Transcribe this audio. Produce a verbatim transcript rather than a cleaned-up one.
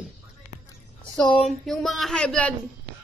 So, yung mga high blood.